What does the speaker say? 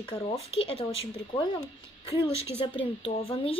Коровки, это очень прикольно. Крылышки запринтованные.